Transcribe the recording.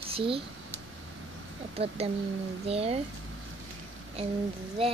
See? I put them there, and then.